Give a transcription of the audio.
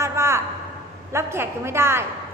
ว่ารับแขกยังไม่ได้